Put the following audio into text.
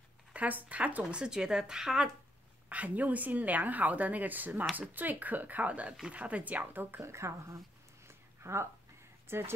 他总是觉得他很用心量好的那个尺码是最可靠的，比他的脚都可靠哈。好，这就。